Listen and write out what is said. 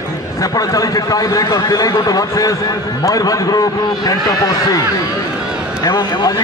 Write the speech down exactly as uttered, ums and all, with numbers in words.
ସେପଟେ ଚାଲିଛି tie ବ୍ରେକର, ତିଲେଇଗୋଟ versus Mayurbhanj group ଟେଣ୍ଟପୋସି ଏବଂ।